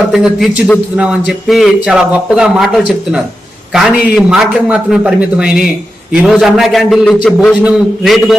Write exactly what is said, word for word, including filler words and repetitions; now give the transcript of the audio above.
తీర్చిదిద్దుతున్నాం అని చెప్పి చాలా గొప్పగా మాటలు చెప్తున్నారు. కానీ ఈ మాటలకు మాత్రమే పరిమితమైన ఈ రోజు అన్నా క్యాంటీన్లు ఇచ్చే భోజనం రేటు.